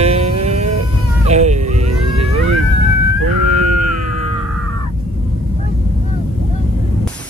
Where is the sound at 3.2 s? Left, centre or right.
Right.